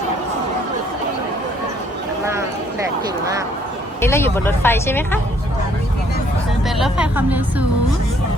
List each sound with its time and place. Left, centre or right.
4.0 s speech: centre
6.7 s speech: centre